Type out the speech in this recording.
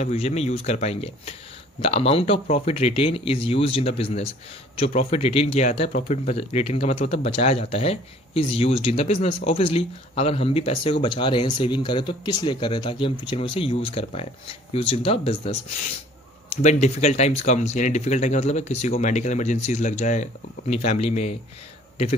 Future में use कर पाएंगे। The amount of profit retain is used in the business. जो प्रॉफिट रिटेन किया जाता है, प्रॉफिट रिटेन का मतलब होता है बचाया जाता है, is used in the business. Obviously अगर हम भी पैसे को बचा रहे हैं, सेविंग कर रहे हैं, तो किस लिए कर रहे हैं? ताकि हम फ्यूचर में उसे यूज़ कर पाएँ। Use in the business. When difficult times comes, यानी डिफिकल्ट टाइम का मतलब है किसी को मेडिकल इमरजेंसीज लग जाए अपनी फैमिली में, डिफिकल्ट।